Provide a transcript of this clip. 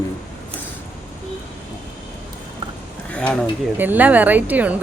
എല്ലാ വെറൈറ്റിയും ഉണ്ട്.